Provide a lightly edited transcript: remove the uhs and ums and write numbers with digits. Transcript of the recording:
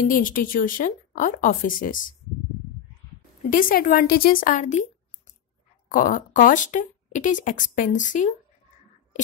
In the institution or offices. Disadvantages are the cost, it is expensive.